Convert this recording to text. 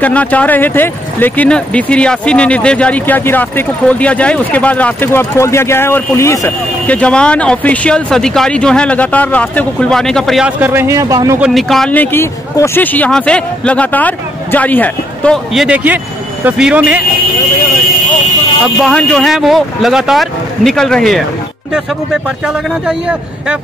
करना चाह रहे थे, लेकिन डीसी रियासी ने निर्देश जारी किया कि रास्ते को खोल दिया जाए। उसके बाद रास्ते को अब खोल दिया गया है और पुलिस के जवान, ऑफिशियल्स, अधिकारी जो हैं लगातार रास्ते को खुलवाने का प्रयास कर रहे हैं। वाहनों को निकालने की कोशिश यहां से लगातार जारी है। तो ये देखिए तस्वीरों में अब वाहन जो हैं वो लगातार निकल रहे हैं। सब पे पर्चा लगना चाहिए।